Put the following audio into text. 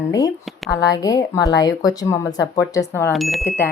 అలాగే మా లైవ్కి వచ్చి మమ్మల్ని సపోర్ట్ చేస్తున్న వాళ్ళందరికీ.